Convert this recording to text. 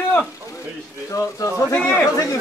저 선생님.